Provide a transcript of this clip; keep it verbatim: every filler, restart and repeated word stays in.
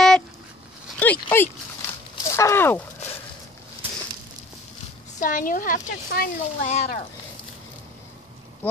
Oy, oy. Ow! Son, you have to climb the ladder.